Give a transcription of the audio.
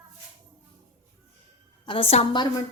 आता सांबार.